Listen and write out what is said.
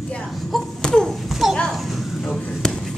Go. Go. Okay.